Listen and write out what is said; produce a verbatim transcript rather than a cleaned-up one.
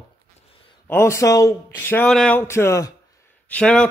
Also, shout out to shout out.